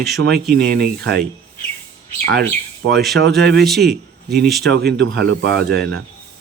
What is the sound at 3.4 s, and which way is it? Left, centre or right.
A man's voice, right.